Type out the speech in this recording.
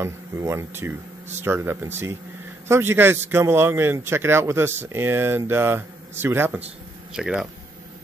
We wanted to start it up and see. So I hope you guys come along and check it out with us and see what happens. Check it out.